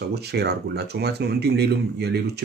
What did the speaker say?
ሰዎች share አድርጉላቸው ማለት ነው። እንዲሁም የሌሎች።